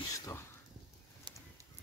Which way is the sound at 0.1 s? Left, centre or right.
Centre.